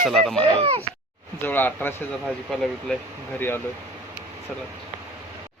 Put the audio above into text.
चला आता मला जवळ 1800चा भाजीपाला विकलाय, घरी आलोय. चला.